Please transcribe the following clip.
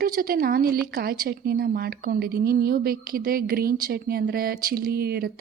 ಇದ್ರ ಜೊತೆ ನಾನಿಲ್ಲಿ ಕಾಯಿ ಚಟ್ನಿನ ಮಾಡ್ಕೊಂಡಿದ್ದೀನಿ. ನೀವು ಬೇಕಿದ್ದರೆ ಗ್ರೀನ್ ಚಟ್ನಿ ಅಂದರೆ ಚಿಲ್ಲಿ ಇರುತ್ತೆ.